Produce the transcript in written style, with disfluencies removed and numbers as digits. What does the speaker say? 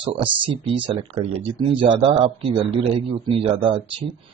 780p select करिए। जितनी ज़्यादा आपकी वैल्यू रहेगी उतनी ज़्यादा अच्छी।